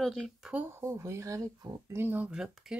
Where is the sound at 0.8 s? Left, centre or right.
Right.